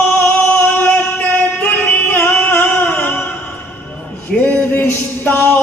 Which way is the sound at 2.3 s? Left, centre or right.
Left.